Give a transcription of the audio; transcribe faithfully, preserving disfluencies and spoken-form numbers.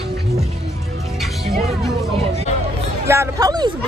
Y'all, the police.